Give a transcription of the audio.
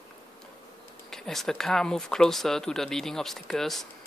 Okay, as the car moves closer to the leading obstacles,